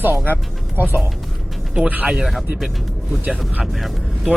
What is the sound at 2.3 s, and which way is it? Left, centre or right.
Speech, centre.